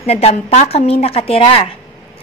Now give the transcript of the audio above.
Na dampa kami nakatira.